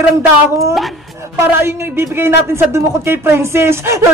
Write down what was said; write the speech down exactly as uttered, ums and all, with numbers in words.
Ang dahon. Para ayun yung ibibigay natin sa dumukot kay Princess.